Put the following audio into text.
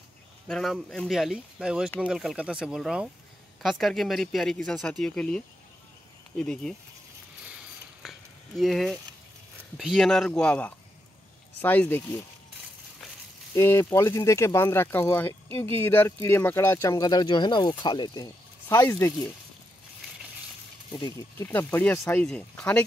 मेरा नाम MD Ali, मैं वेस्ट बंगाल कलकत्ता से बोल रहा हूँ। खास करके मेरी प्यारी किसान साथियों के लिए ये देखिए, ये है VNR guava. Size देखिए, ये पॉलीथीन देके बांध रखा हुआ है क्योंकि इधर कीड़े मकड़ा चमगादड़ जो है ना वो खा लेते हैं। साइज़ देखिए, ये देखिए कितना बढ़िया साइज़ है। खाने।